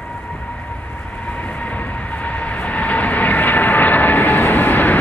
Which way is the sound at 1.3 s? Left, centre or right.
Left.